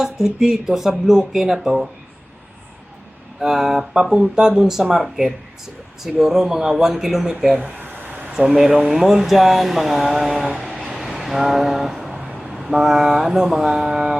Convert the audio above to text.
Dito sa Bloque na to, papunta dun sa market, siguro mga 1 kilometer. So merong mall dyan, mga ano, mga